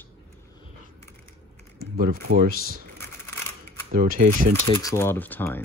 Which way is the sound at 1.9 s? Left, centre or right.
Right.